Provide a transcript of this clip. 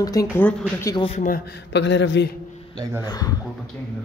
Que tem corpo daqui que eu vou filmar pra galera ver. E aí, galera, tem corpo aqui ainda.